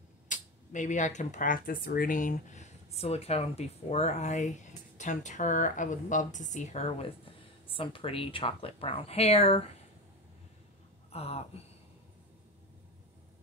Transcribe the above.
Maybe I can practice rooting silicone before I attempt her. I would love to see her with some pretty chocolate brown hair.